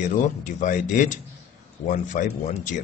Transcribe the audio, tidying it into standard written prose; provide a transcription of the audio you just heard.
divided 1510.